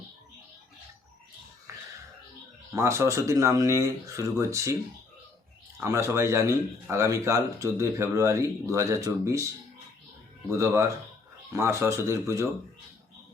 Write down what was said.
মা সরস্বতীর নাম নিয়ে শুরু করছি। আমরা সবাই জানি আগামীকাল 14ই ফেব্রুয়ারি 2024 বুধবার মা সরস্বতীর পুজো।